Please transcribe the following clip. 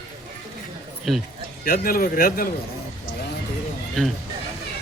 ಎದ್ ನಿಲ್ಬೇಕ್ರಿ, ಎದ್ ನಿಲ್ಬೇಕು.